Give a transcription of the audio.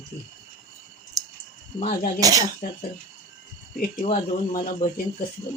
माझा लेख असता तर पेटी वाजवून मला भजन कसलं.